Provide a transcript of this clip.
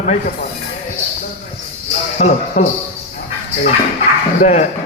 மைக்கை பாருங்க. Hello hello, இந்த.